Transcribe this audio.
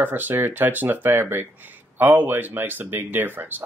Surface area touching the fabric always makes a big difference.